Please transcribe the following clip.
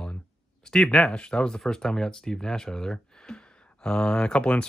Steve Nash. That was the first time we got Steve Nash out of there. A couple inserts.